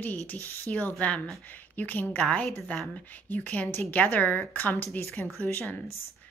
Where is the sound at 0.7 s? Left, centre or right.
Left.